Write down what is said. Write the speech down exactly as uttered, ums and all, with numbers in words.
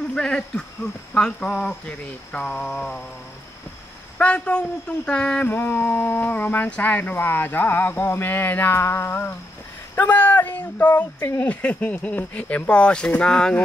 Metu pangto kirito. Pangtong tung temo roman sai no wa ja go me na. Tumaring tong ping em bo sing na.